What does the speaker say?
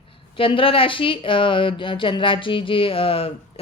चंद्रराशी, चंद्राची जी.